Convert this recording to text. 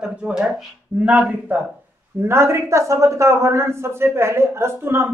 तक जो है नागरिकता। नागरिकता शब्द का वर्णन सबसे पहले अरस्तु नाम।